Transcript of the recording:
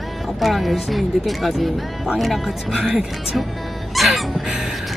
아빠랑 열심히 늦게까지 빵이랑 같이 팔아야겠죠?